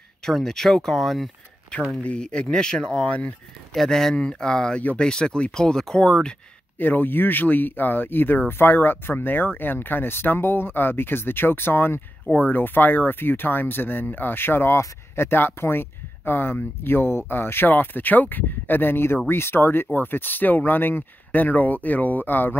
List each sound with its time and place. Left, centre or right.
0.2 s speech: centre
1.7 s speech: centre
6.8 s speech: left
12.3 s speech: left